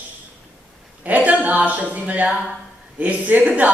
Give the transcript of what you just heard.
Это наша земля и всегда.